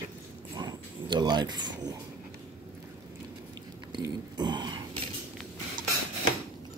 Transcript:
Delightful.